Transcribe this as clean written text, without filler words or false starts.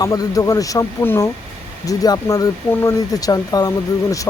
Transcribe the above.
আমাদের দোকানে সম্পূর্ণ যদি আপনাদের পণ্য নিতে চান তাহলে আমাদের দোকানে।